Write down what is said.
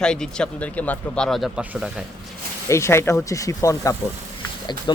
শাড়ি দিচ্ছি আপনাদেরকে মাত্র 12,500 টাকায়। এই শাড়িটা হচ্ছে শিফন কাপড়, একদম।